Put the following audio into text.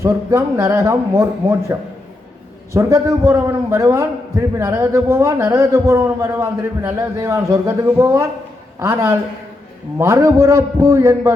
சொர்க்கம், நரகம், மோட்சம். சொர்க்கத்துக்கு போகிறவனும் வருவான், திருப்பி நரகத்துக்கு போவான். நரகத்துக்கு போகிறவனும் வருவான், திருப்பி நல்லது செய்வான், சொர்க்கத்துக்கு போவான். ஆனால் மறுபிறப்பு என்பது.